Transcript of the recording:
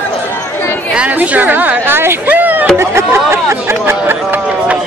We sure are.